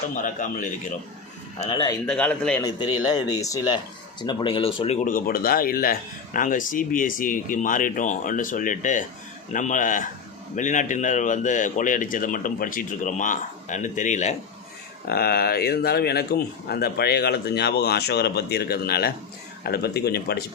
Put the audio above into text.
மறக்காமல் இருக்கிறோம். அதனால் இந்த காலத்தில் எனக்கு தெரியல, இது ஹிஸ்ட்ரியில் சின்ன பிள்ளைங்களுக்கு சொல்லிக் கொடுக்கப்படுதா, இல்லை நாங்கள் சிபிஎஸ்சிக்கு மாறிட்டோம்னு சொல்லிவிட்டு நம்ம வெளிநாட்டினர் வந்து கொள்ளையடித்ததை மட்டும் படிச்சிட்டு இருக்கிறோமா தெரியல. இருந்தாலும் எனக்கும் அந்த பழைய காலத்து ஞாபகம் அசோகரை பற்றி இருக்கிறதுனால அதை பற்றி கொஞ்சம் படித்து.